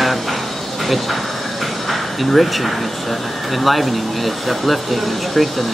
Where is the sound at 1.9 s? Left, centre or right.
Centre.